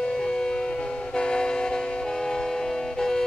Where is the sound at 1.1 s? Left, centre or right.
Centre.